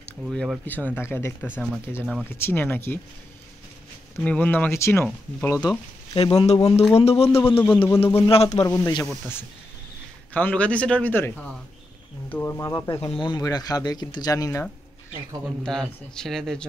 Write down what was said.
ওই আবার পিছনে তাকায় দেখতেছে আমাকে, যেন আমাকে চিনে নাকি। তুমি বন্ধু আমাকে চিনো বলো তো? এই বন্ধু বন্ধু বন্ধু বন্ধু বন্ধু বন্ধু বন্ধু বন্ধুরা, তোমার বন্ধু এসে পড়তেছে। খাওয়ান ঢোকা দিছে এটার ভিতরে। হ্যাঁ। তো ওর মা বাবা এখন মন ভইরা খাবে, কিন্তু জানি না তার ছেলেদের।